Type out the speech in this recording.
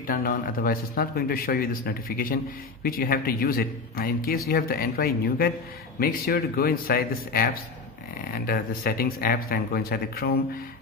Turned on, otherwise it's not going to show you this notification, which you have to use it. In case you have the Android Nougat, make sure to go inside this apps and the settings apps and go inside the Chrome.